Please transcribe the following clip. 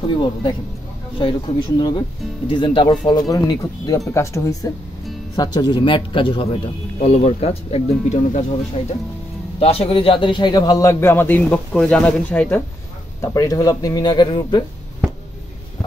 খুবই বড়, দেখেন শাড়িটা খুবই সুন্দর হবে। ডিজাইনটা আবার ফলো করেন, নিখুঁত দিয়ে আপনার কাজটা হয়েছে। সাচ্চা জুড়ি ম্যাট কাজের হবে এটা, অল ওভার কাজ, একদম পিটানো কাজ হবে শাড়িটা। তো আশা করি যাদের এই শাড়িটা ভালো লাগবে আমাদের ইনবক্স করে জানাবেন শাড়িটা। তারপর এটা হলো আপনি মিনাকারির উপরে।